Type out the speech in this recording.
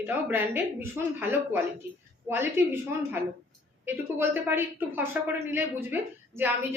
এটাও ব্র্যান্ডেড, ভীষণ ভালো কোয়ালিটি, কোয়ালিটি ভীষণ ভালো, এটুকু বলতে পারি। একটু ভরসা করে নিলে বুঝবে যে আমি।